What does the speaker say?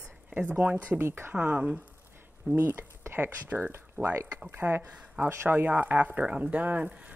It's going to become meat textured like, okay? I'll show y'all after I'm done.